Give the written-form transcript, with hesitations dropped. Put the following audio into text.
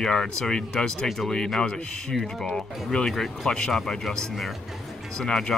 Yard, so he does take the lead. And that was a huge ball. Really great clutch shot by Justin there. So now